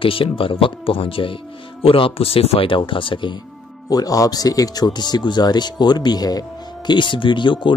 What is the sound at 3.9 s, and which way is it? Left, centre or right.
Speech, left.